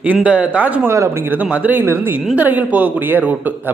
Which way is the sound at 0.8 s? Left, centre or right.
Right.